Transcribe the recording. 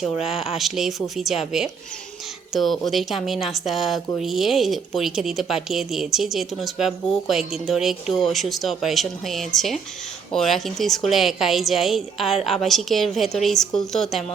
ওরা আসলেই ফুফি যাবে। তো ওদেরকে আমি নাস্তা করিয়ে পরীক্ষা দিতে পাঠিয়ে দিয়েছি। যেহেতু নুসবাবু কয়েকদিন ধরে একটু অসুস্থ, অপারেশন হয়েছে, ওরা কিন্তু স্কুলে একাই যায়। আর আবাসিকের ভেতরে স্কুল তো তেমন।